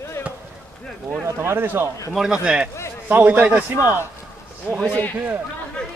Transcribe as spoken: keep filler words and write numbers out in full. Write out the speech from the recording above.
ボールは止まるでしょう。止まりますね。さあ、置いたいた。シモ。お、激しい。